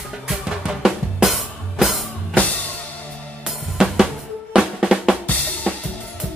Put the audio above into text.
(no speech)